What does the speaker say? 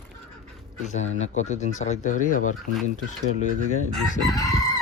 জানি না কতদিন চালাইতে পারি, আবার কোন দিন টুস করে লইয়ে জায়গায়।